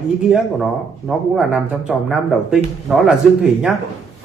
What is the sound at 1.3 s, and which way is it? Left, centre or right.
Speech, centre.